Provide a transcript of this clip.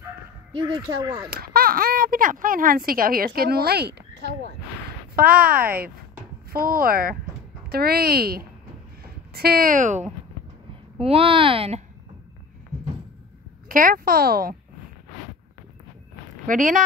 You can count one. Uh-uh, we're not playing hide and seek out here. It's getting late. Count one. 5, 4, 3, 2, 1. Careful. Ready or not?